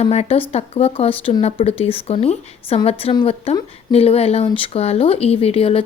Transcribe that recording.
Tomatoes తక్కువ cost ఉన్నప్పుడు తీసుకొని సంవత్సరం మొత్తం నిలువ ఎలా ఉంచుకోవాలో ఈ వీడియోలో.